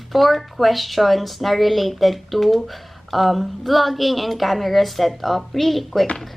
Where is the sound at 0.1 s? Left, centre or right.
Centre.